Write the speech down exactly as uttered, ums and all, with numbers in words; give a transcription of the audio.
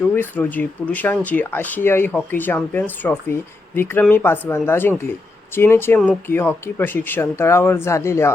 चोवीस रोजी पुरुषांची आशियाई hockey champions trophy विक्रमी पाचव्यांदा जिंकली. चीनचे मुकी हॉकी प्रशिक्षण तळावर झालेल्या.